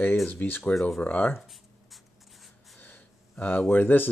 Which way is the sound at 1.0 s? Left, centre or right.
Left.